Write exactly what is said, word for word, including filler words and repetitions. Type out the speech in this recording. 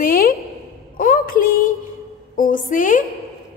से ओखली, ओ से।